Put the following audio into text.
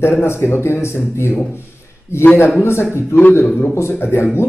Internas que no tienen sentido y en algunas actitudes de los grupos, de algunos.